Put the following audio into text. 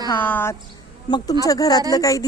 आहात. मग तुमच्या घरातलं काही.